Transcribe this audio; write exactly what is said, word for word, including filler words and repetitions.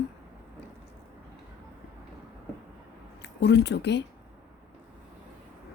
오른쪽에.